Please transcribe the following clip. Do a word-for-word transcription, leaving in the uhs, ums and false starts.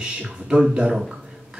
Вдоль дорог.